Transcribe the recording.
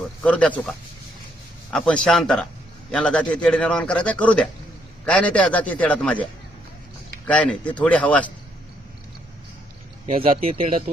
करू द्या चुका, आपण शांत राहा. यांना जातीय तेढ निर्माण करायचा, करू द्या. काय नाही त्या जातीय तेढात माझ्या काय नाही, ते थोडी हवा असते. या जातीय तेढातून.